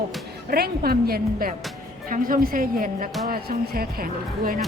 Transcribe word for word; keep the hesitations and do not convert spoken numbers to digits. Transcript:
เร่งความเย็นแบบทั้งช่องแช่เย็นแล้วก็ช่องแช่แข็งอีกด้วยนะ